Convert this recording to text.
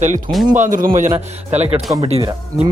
ತುಂಬ ಅಂದ್ರೆ ತುಂಬ ಜನ ತಲೆ ಕೆಡ್ಸ್ಕೊಂಡ್ಬಿಟ್ಟಿದ್ದೀರಾ.